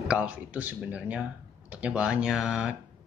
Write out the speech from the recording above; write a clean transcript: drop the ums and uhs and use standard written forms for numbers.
Calf itu sebenarnya ototnya banyak.